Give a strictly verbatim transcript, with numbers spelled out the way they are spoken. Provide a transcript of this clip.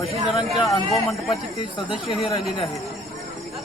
बसवेश्वरांच्या अनुभव मंडपाचे ते सदस्य हे राहिलेले आहेत.